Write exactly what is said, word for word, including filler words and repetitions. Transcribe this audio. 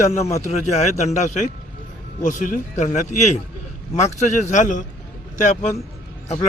त्यांना मात्र जे आहे दंडासहित वसुली करण्यात येईल. मागचं जे झालं ते आपण आपल्या.